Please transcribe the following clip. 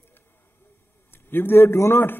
If they do not